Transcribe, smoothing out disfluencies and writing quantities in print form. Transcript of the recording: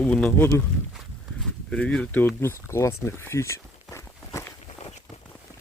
Нагоду перевірити одну з класних фіч.